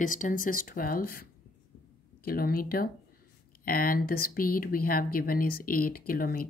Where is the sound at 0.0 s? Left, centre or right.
Left.